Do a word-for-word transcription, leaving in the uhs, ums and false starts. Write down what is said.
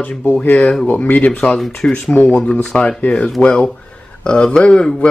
Ball here, we've got medium size and two small ones on the side here as well. Uh, very, very well.